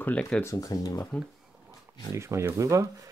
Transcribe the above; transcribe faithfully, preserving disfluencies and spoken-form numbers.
Collector Edition können die machen. Lege ich mal hier rüber.